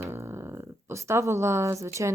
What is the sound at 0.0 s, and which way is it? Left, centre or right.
Speech, right.